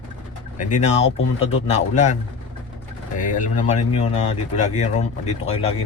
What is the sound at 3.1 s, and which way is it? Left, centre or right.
Speech, left.